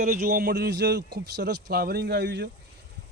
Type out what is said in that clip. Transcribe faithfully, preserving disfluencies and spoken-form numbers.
જોવા મળી રહ્યું છે, ખૂબ સરસ ફ્લાવરિંગ આવ્યું છે.